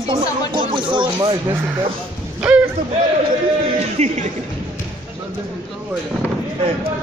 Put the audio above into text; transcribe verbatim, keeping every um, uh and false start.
Dois mais nesse tempo. É.